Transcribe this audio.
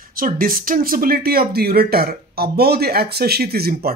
So distensibility of the ureter above the access sheath is important.